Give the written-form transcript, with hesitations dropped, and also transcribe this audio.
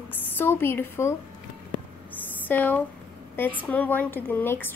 So beautiful. So let's move on to the next.